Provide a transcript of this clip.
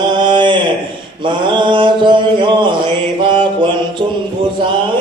ย มาซอยย่อให้พาขวัญซุมผู้ชา